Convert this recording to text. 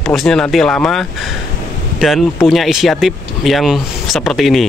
Prosesnya nanti lama dan punya inisiatif yang seperti ini.